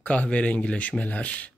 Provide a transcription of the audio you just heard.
Kahverengileşmeler.